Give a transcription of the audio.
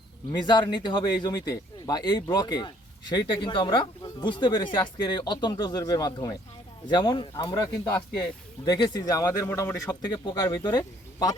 Measure নিতে হবে এই জমিতে বা এই ব্লকে, সেইটা কিন্তু আমরা বুঝতে পেরেছি আজকের এই অতন্ত্র জরিপের মাধ্যমে। যেমন আমরা কিন্তু আজকে দেখেছি যে আমাদের মোটামুটি সবথেকে পোকার ভিতরে পাতা।